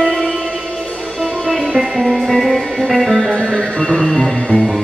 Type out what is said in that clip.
(no speech)